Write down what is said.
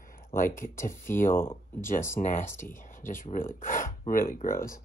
Like, to feel just nasty, just really, really gross.